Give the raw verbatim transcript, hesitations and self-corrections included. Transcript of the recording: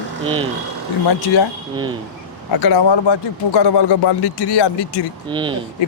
ఉమ్, ఇది మంచిదా? ఉమ్, అక్కడ అమలు బాచి పూకార వాళ్ళకి బండ్లు ఇచ్చిరి, అన్ని ఇచ్చిరి. ఉమ్.